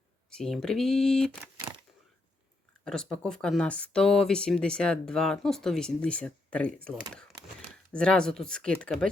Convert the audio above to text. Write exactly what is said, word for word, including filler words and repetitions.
Всім привіт! Розпаковка на сто вісімдесят два, ну сто вісімдесят три злотих. Зразу тут скидка, бачите?